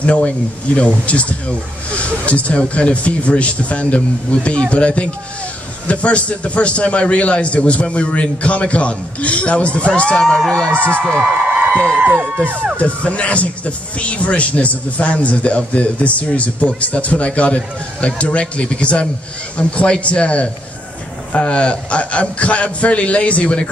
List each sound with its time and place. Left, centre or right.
0.0 s speech: left
10.2 s speech: centre
10.7 s a man's voice: right
11.1 s a sound: right
12.0 s speech: right
12.7 s speech: left